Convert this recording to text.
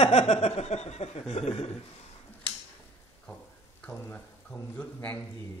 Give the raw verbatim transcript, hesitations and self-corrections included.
Không không không rút nhanh thì.